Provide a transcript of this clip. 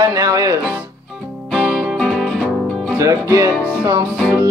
Now is to get some sleep.